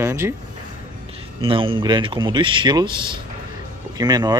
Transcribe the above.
Grande, não grande como o do Stylus, um pouquinho menor.